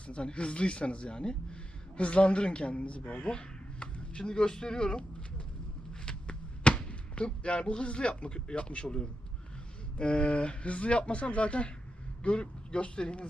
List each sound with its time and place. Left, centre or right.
0.1 s speech: left
5.9 s a sound: left
10.0 s speech: left